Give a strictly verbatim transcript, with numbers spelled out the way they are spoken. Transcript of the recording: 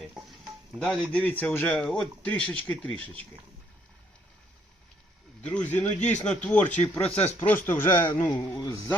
Далі дивіться, вже от трішечки-трішечки. Друзі, ну дійсно творчий процес просто вже, ну, за.